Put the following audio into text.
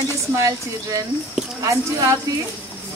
You smile, children. Aren't you happy?